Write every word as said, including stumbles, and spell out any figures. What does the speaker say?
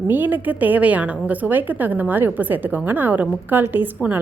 மீனுக்கு தேவையான உங்கள் சுவைக்கு தகுந்த மாதிரி உப்பு சேர்த்துக்கோங்க. நான் ஒரு முக்கால் டீஸ்பூன்.